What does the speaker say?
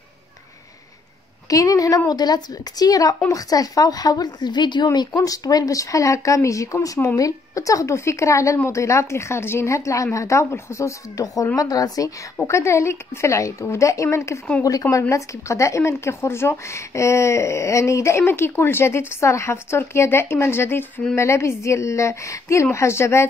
كاينين هنا موديلات كثيرة ومختلفة، وحاولت الفيديو ما يكونش طويل باش بحال هكا ما يجيكمش ممل وتاخذوا فكرة على الموديلات اللي خارجين هذا العام هذا، وبالخصوص في الدخول المدرسي وكذلك في العيد. ودائما كيف كنقول لكم البنات كيبقى دائما كيخرجوا، يعني دائما كيكون الجديد في الصراحة في تركيا، دائما الجديد في الملابس ديال المحجبات.